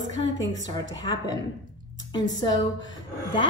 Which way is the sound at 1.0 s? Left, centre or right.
Centre.